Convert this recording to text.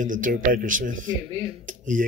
The Dirtbiker Smith. Y.